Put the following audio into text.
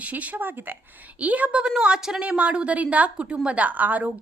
ವಿಶೇಷವಾಗಿದೆ. ಈ ಹಬ್ಬವನ್ನು ಆಚರಣೆ ಮಾಡುವುದರಿಂದ ಕುಟುಂಬದ ಆರೋಗ್ಯ.